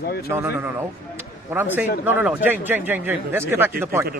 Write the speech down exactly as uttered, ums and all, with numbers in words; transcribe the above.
No, no, no, no, no. What I'm saying, no, no, no, James, James, James, James. Let's get back to the point.